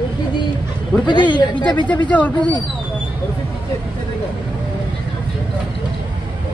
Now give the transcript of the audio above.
उर्फी जी पीछे पीछे पीछे उर्फी जी।